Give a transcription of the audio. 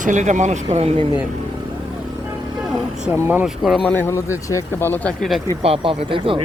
ছেলেটা মানুষ করার নিয়ে। আচ্ছা, মানুষ করা মানে হলো যে সে একটা ভালো চাকরি টাকরি পাবে, তাই তো?